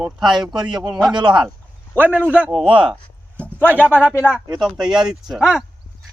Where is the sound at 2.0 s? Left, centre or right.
Right.